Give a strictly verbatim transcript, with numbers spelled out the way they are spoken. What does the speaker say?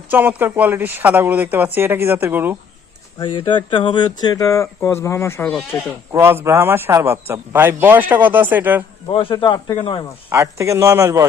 চমৎকার কোয়ালিটির সাদা গরু দেখতে পাচ্ছি, এটা কি জাতের গরু? ভাই এটা একটা হবে হচ্ছে এটা ক্রস ব্রাহ্মা ষাঁড় বাচ্চা। এটা ক্রস ব্রাহ্মা ষাঁড় বাচ্চা। ভাই বয়সটা কত আছে এটার? বয়স এটা আট থেকে নয় মাস। আট থেকে নয় মাস বয়স।